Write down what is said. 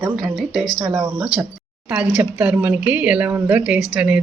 రండి, టేస్ట్ ఎలా ఉందో తాగి చెప్తారు మనకి ఎలా ఉందో టేస్ట్ అనేది.